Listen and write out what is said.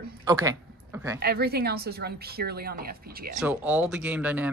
Okay. Okay. Everything else is run purely on the FPGA. So all the game dynamics.